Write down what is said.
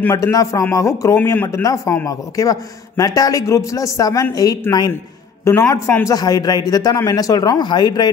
மட்டும்தான் ஃபார்ம் ஆகும், குரோமியம் மட்டும்தான் ஃபார்ம் ஆகும். ஓகேவா? Metallic குரூப்ஸில் 7, 8, 9 do not forms a hydride. இதைத்தான் நம்ம என்ன சொல்கிறோம்? ஹைட்ரைட்.